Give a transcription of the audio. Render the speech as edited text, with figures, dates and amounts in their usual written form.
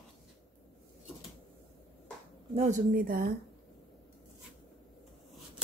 넣어줍니다.